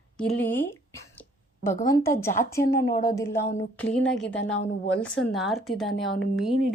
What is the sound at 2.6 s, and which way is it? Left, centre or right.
Speech, left.